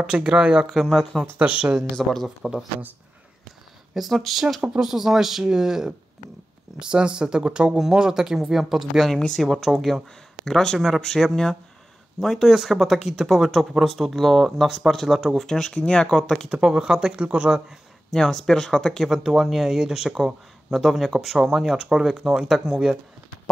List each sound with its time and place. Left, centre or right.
0.0 s speech: centre
2.2 s speech: centre
3.9 s speech: centre
16.4 s speech: centre
18.1 s speech: centre
19.0 s speech: centre